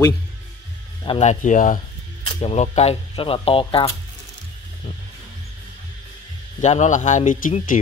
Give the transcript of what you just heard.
Win. Em này thì dòng loa cây rất là to cao. Giá nó là 29 triệu.